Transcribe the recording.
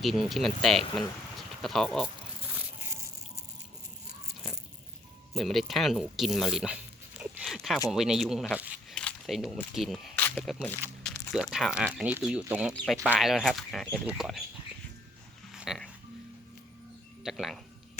กินที่มันแตกมันกระเทาะออก ครับ เหมือนเมล็ดข้าวหนูกินมาเลยเนาะ ข้าวผมไว้ในยุ้งนะครับ ใส่หนูมันกินแล้วก็เหมือนเปลือกข้าวอ่ะอันนี้ดูอยู่ตรงปลายๆแล้วนะครับอ่ะเดี๋ยวดูก่อน อ่ะ จากหลัง